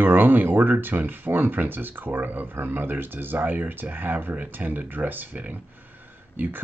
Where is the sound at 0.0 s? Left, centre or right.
Right.